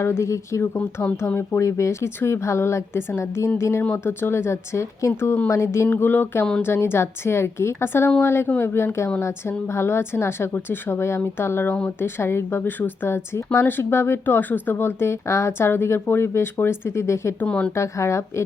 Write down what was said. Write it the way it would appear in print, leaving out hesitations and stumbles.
চারদিকে কিরকম থমথমে পরিবেশ, কিছুই ভালো লাগতেছে না। দিন দিনের মতো চলে যাচ্ছে, কিন্তু মানে দিনগুলো কেমন জানি যাচ্ছে আর কি। আসসালামু আলাইকুম এভরিওয়ান, কেমন আছেন? ভালো আছেন আশা করছি সবাই। আমি তো আল্লাহর রহমতে শারীরিকভাবে সুস্থ আছি, মানসিকভাবে একটু অসুস্থ বলতে চারদিকের পরিবেশ পরিস্থিতি দেখে একটু মনটা খারাপ।